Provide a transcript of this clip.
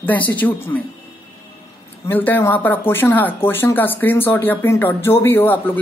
The institute में मिलते हैं वहां पर। क्वेश्चन, हाँ क्वेश्चन का स्क्रीनशॉट या प्रिंट आउट जो भी हो आप लोग।